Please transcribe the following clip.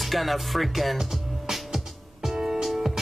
Gonna freaking.